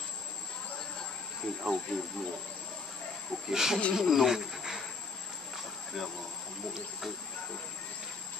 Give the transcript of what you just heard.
He oh he no. Okay. No.